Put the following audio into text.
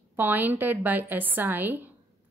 Pointed by SI.